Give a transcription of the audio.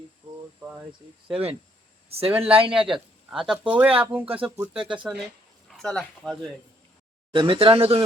4, 5, 6, 7, 7 line याच्यात. आता पाहूया आपण कसं फुटतंय कसं नाही. चला वाजूया. तर मित्रांनो, तुम्ही.